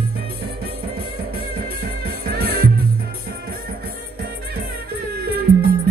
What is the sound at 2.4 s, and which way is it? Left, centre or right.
Music, right.